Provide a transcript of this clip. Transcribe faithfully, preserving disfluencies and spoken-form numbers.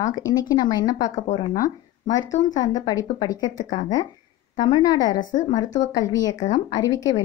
இன்றைக்கி நம்ம என்ன பார்க்க போகிறோம்னா, மருத்துவம் சார்ந்த படிப்பு படிக்கிறதுக்காக தமிழ்நாடு அரசு மருத்துவக் கல்வி இயக்ககம் அறிவிக்கை.